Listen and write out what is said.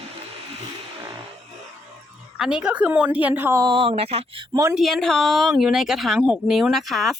อันนี้ก็คือมนเทียนทองนะคะ มนเทียนทองอยู่ในกระถาง 6 นิ้วนะคะ